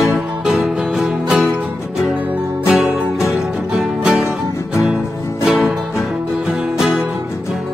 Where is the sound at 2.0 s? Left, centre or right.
Right.